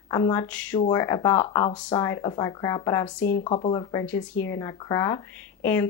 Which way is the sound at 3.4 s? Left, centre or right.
Centre.